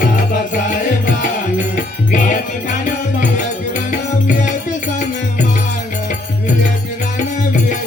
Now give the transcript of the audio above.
बाबासाहेबान. VIP मान. VIP रान, VIP सन्मान, VIP रान.